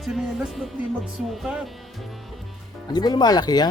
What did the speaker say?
Tsinelas, ba't di magsukat? Hindi ba lumalaki yan?